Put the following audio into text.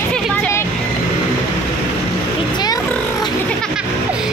Balik. Teacher.